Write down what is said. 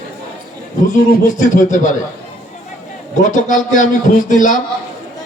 হুজুর উপস্থিত হতে পারে। গতকালকে আমি খোঁজ দিলাম।